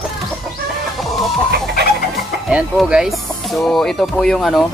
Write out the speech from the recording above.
Ayan po guys. So ito po yung ano,